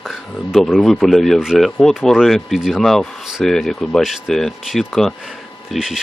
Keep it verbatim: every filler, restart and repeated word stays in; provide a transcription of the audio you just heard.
Добре, випиляв я вже отвори, підігнав все, як ви бачите, чітко. Трішечки.